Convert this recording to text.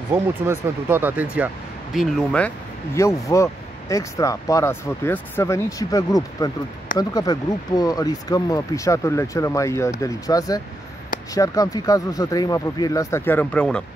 Vă mulțumesc pentru toată atenția din lume. Eu vă extra para sfătuiesc să veniți și pe grup, pentru că pe grup riscăm pișaturile cele mai delicioase și ar cam fi cazul să trăim apropierile astea chiar împreună.